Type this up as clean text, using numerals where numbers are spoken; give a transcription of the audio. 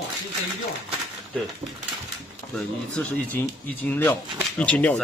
对，对，一次是一斤料，一斤料。